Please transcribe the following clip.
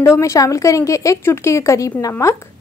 Dough में शामिल करेंगे एक चुटकी के करीब नमक।